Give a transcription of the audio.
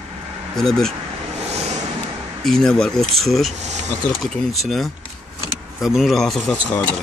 Belə bir iynə var, o çıxır, atırıq qutunun içinə və bunu rahatlıqla çıxardırıq.